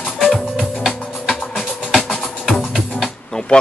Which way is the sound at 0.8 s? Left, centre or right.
Centre.